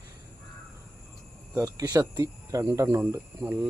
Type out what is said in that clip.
Turkish അത്തി രണ്ടെണ്ണം ഉണ്ട്. നല്ല.